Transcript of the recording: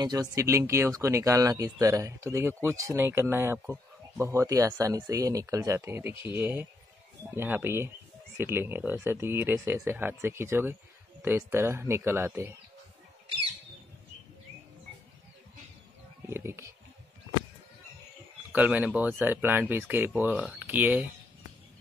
जो सीडलिंग की है उसको निकालना किस तरह है, तो देखिए कुछ नहीं करना है आपको, बहुत ही आसानी से ये निकल जाते हैं। देखिए ये है, यहाँ पे ये सीडलिंग है, तो ऐसे धीरे से ऐसे हाथ से खींचोगे तो इस तरह निकल आते हैं। ये देखिए कल मैंने बहुत सारे प्लांट भी इसके रिपोर्ट किए।